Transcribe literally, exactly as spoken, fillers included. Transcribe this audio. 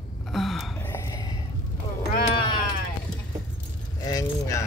Alright. Enga.